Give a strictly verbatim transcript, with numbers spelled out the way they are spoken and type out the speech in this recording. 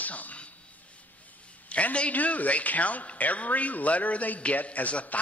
Something. And they do. They count every letter they get as a